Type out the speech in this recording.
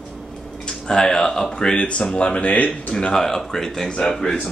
I upgraded some lemonade. You know how I upgrade things. I upgraded some